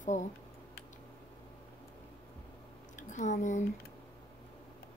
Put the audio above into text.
Full. Common.